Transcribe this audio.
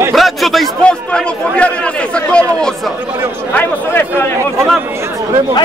Braćo, da ispoštujemo, pomjerimo se sa kolovoza. Ajmo s ove strane, ovamo.